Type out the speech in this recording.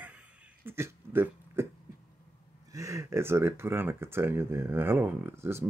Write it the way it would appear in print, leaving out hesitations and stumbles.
And so they put on a Catania there. Hello, is this